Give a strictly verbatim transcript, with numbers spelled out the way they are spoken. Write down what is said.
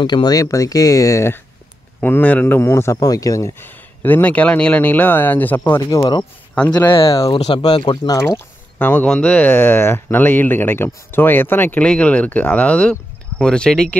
வைக்கும் போதே இப்போதைக்கு ஒன்று ரெண்டு மூணு சப்பை வைக்கிதுங்க. இது இன்னும் கிளை நீள நீள அஞ்சு சப்பை வரைக்கும் வரும். அஞ்சில் ஒரு சப்பை கொட்டினாலும் நமக்கு வந்து நல்ல ஈல்டு கிடைக்கும். ஸோ எத்தனை கிளைகள் இருக்குது, அதாவது ஒரு செடிக்கு.